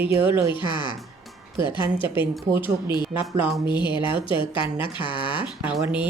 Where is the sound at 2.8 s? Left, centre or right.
Centre.